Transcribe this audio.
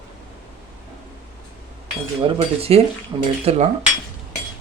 Okay, வறுபட்டுச்சு, நம்ம எடுத்துடலாம்.